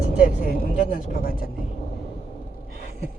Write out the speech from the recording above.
진짜 여기서 운전 연습하고 앉았네.